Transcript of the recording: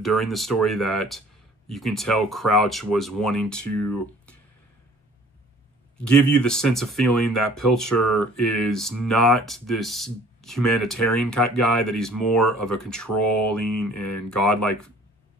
During the story that you can tell Crouch was wanting to give you the sense of feeling that Pilcher is not this humanitarian type guy, that he's more of a controlling and godlike